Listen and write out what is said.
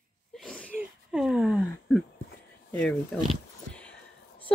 There we go.